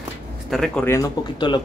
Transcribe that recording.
Está recorriendo un poquito la